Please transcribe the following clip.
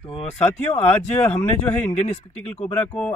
तो साथियों, आज हमने जो है Indian spectacled cobra को